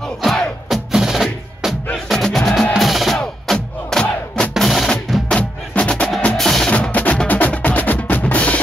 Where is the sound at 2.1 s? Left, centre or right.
Centre.